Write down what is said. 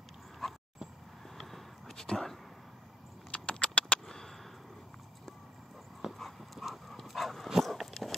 What you doing?